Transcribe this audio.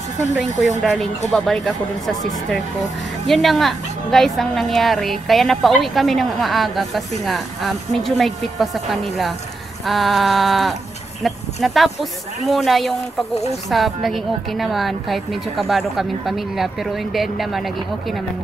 Susunduin ko yung darling ko, babalik ako dun sa sister ko. Yun na nga guys ang nangyari. Kaya napauwi kami ng maaga kasi nga medyo mahigpit pa sa kanila. Natapos muna yung pag-uusap, naging okay naman kahit medyo kabado kaming pamilya, pero in the end naman naging okay naman.